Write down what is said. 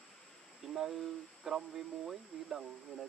វានៅក្រុមវាមួយវាដឹងវានៅ។